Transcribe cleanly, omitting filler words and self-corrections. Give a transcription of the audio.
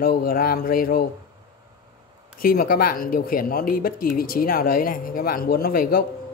Program Zero. Khi mà các bạn điều khiển nó đi bất kỳ vị trí nào đấy này, các bạn muốn nó về gốc.